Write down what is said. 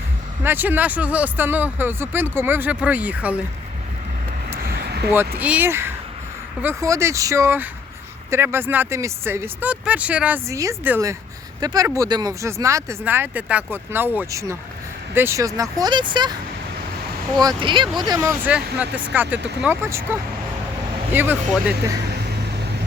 Наче нашу зупинку ми вже проїхали. От, і виходить, що треба знати місцевість. Ну, от перший раз з'їздили, тепер будемо вже знати, знаєте, так от наочно, де що знаходиться. От, і будемо вже натискати ту кнопочку і виходити.